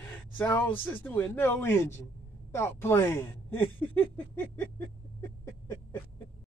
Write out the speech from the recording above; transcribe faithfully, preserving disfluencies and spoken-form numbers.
Sound system with no engine. Stop playing.